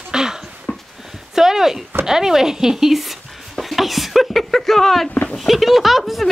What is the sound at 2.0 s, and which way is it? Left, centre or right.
Speech, centre.